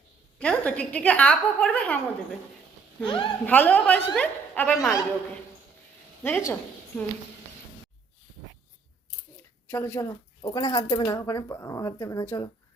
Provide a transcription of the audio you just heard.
জানো তো, টিকটিকে আপও করবে, হামও দেবে, ভালোবাসবে, আবার মারবে ওকে, দেখেছো? চলো চলো, ওখানে হাত দেবে না, ওখানে হাত দেবে না, চলো।